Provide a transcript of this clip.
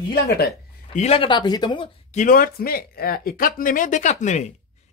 ඊළඟට අපි හිතමු කිලෝහර්ට්ස් මේ එකක් නෙමෙයි දෙකක් නෙමෙයි.